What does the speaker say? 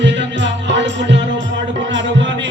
విధంగా ఆడుకున్నారో పాడుకున్నారో కానీ.